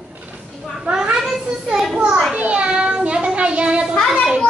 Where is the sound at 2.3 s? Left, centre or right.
Right.